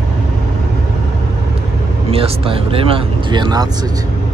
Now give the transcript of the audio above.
Местное время 12.